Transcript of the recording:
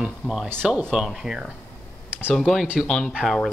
My cell phone here. So I'm going to unpower.